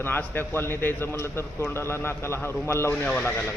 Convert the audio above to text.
पण आज त्या कॉलनीत यायचं म्हणलं तर तोंडाला नाकाला हा रुमाल लावून यावा लागायला.